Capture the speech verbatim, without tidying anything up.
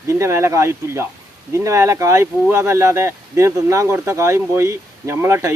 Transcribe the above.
ഇതിന്റെ മേലെ കായിട്ടില്ല. ഇതിന്റെ മേലെ കായ് പോവുക എന്നല്ലാതെ ഇതിന് തിന്നാൻ കൊടുത്ത കായും പോയി. നമ്മളെ.